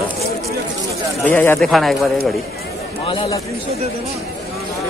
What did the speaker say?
भैया यार दिखाना एक बार ये घड़ी।